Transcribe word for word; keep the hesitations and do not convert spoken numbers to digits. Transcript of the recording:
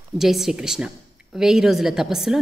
జై శ్రీకృష్ణ. వెయ్యి రోజుల తపస్సులో.